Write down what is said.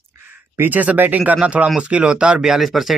पीछे से बैटिंग करना थोड़ा मुश्किल होता है और 42%